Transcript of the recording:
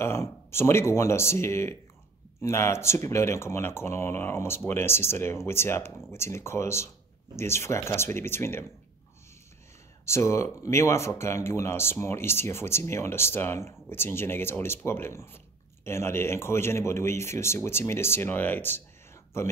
Sɔmbɔdi go wɔnda se na tu pipul dɛn we dɛn kɔmɔt na Kono, na ɔlmos brɔda ɛn sista dɛn, wetin apin, wetin de kɔz dis fracas we de bitwin dɛn. So mi want fɔ kam gi una smɔl istri ɔf wetin mi ɔndastand, wetin jɛnaret ɔl dis prɔblɛm. Ɛn a de ɛnkɔrej ɛnibɔdi we yu fil se wetin mi de se nɔ rayt, fɔ